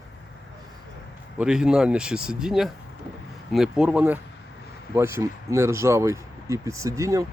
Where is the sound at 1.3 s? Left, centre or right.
Centre.